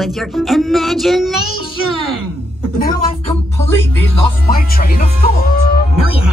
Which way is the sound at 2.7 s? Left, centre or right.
Left.